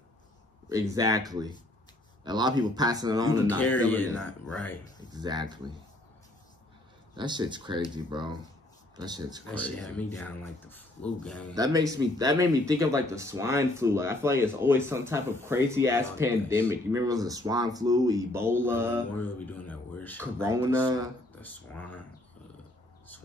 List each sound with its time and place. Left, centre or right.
0.7 s speech: centre
3.9 s speech: centre
5.1 s speech: centre
7.2 s speech: centre
9.5 s speech: centre
11.5 s speech: centre
19.1 s speech: centre
20.4 s speech: centre
21.4 s speech: centre